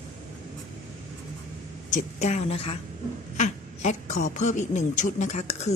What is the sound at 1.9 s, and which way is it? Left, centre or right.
Speech, left.